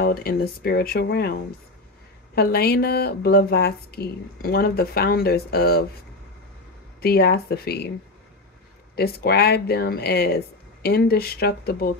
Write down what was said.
In the spiritual realms. Helena Blavatsky, one of the founders of Theosophy, described them as indestructible.